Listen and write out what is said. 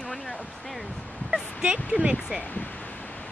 When you're upstairs. A stick to mix it.